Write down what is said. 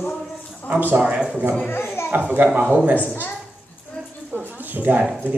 I'm sorry, I forgot my whole message. Forgot it. Look at